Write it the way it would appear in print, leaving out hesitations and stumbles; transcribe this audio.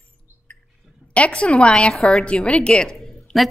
X and Y, I heard you. Very good.